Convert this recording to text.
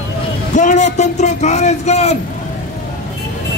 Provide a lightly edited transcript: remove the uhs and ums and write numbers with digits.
गणतन्त्र खारेज गर।